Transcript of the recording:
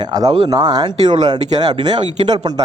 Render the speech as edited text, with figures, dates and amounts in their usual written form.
அதாவது நான் ஆன்டி ரோலில் நடிக்கிறேன் அப்படின்னு அவங்க கிண்டல் பண்ணுறாங்க.